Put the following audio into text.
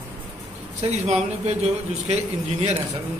sir, इस मामले पे जो जिसके इंजीनियर हैं सर,